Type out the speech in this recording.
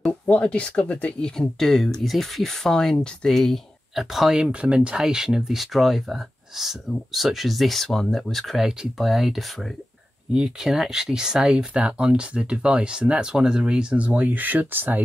What I discovered that you can do is if you find a Pi implementation of this driver, such as this one that was created by Adafruit, you can actually save that onto the device, and that's one of the reasons why you should save